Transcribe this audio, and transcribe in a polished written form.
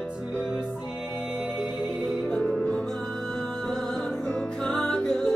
To see that the woman who conquers.